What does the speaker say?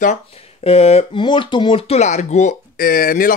Molto molto largo nella